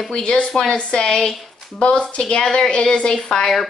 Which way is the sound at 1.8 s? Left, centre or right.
Left.